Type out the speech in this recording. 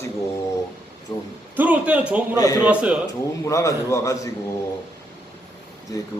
가지고 좀 들어올 때는 좋은 문화가 예, 들어왔어요. 좋은 문화가 들어와 가지고 이제 그.